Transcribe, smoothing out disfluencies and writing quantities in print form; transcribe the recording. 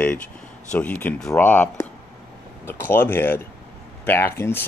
So he can drop the club head back inside.